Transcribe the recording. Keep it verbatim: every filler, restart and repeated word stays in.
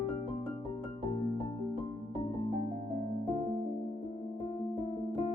(no speech)